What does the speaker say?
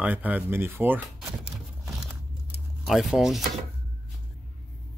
iPad mini 4, iPhone.